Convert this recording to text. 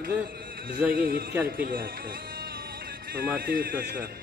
Bizlarga yetkazib kelyapti. Hurmatli yurtdoshlar.